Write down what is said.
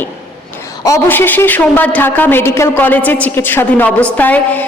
অবশেষে সোমবার ঢাকা মেডিকেল কলেজে চিকিৎসাধীন অবস্থায়।